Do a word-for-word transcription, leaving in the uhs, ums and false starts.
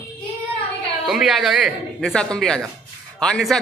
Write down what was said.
तुम भी आ जाओ, ये निशा तुम भी आ जाओ। हाँ निशा।